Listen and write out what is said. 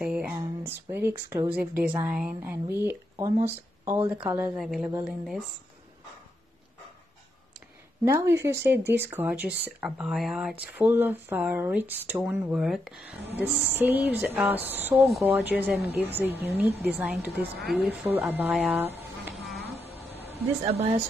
And it's very exclusive design, and we almost all the colors are available in this. Now if you say this gorgeous abaya, it's full of rich stone work. The sleeves are so gorgeous and gives a unique design to this beautiful abaya. This abaya is